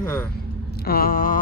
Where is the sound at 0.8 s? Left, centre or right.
Left.